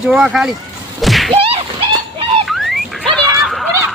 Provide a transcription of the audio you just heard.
જોવા ખાલી.